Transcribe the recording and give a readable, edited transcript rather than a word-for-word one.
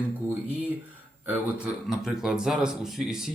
І от, наприклад, зараз усі.